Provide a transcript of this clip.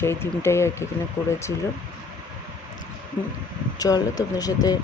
সেই থিমটাই আর কি এখানে করেছিল। চলো তোমাদের সাথে।